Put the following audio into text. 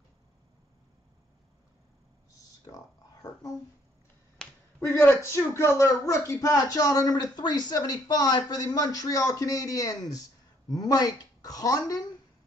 Scott Hartnell. We've got a two-color rookie patch auto number to 375 for the Montreal Canadiens, Mike Condon.